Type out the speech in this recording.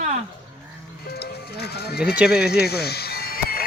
বেশি চেপে বেশি করে।